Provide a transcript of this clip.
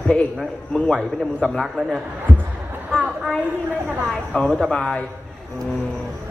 พระเอกนะมึงไหวปะเนี่ยมึงสำลักแล้วเนี่ย อ้าวไอพี่ไม่สบาย เอาไม่สบาย